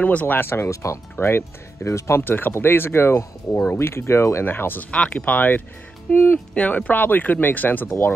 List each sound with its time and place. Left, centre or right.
0.0 s speech: left
0.4 s speech: left
1.1 s speech: left
2.2 s speech: left
4.9 s speech: left
6.5 s speech: left